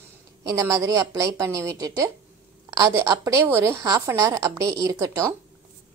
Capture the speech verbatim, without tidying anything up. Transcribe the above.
இந்த மாதிரி அப்ளை பண்ணி விட்டுட்டு அது அப்படியே ஒரு half an hour அப்படியே இருக்கட்டும்.